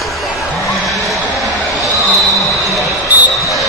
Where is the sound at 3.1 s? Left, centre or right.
Right.